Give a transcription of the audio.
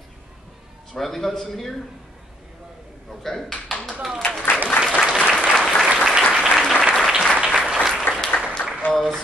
Is Riley Hudson here? Okay.